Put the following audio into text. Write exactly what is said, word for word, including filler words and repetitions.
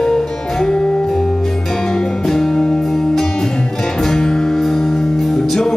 But don't.